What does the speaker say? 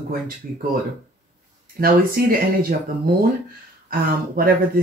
Going to be good. Now we see the energy of the moon. Whatever this.